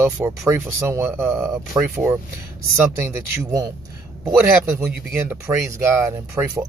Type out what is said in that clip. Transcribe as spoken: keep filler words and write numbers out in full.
Or pray for someone, uh, pray for something that you want. But what happens when you begin to praise God and pray for